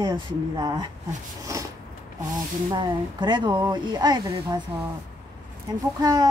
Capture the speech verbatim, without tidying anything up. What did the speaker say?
되었습니다. 아, 정말 그래도 이 아이들을 봐서 행복한.